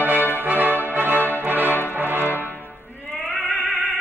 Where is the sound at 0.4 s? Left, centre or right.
Right.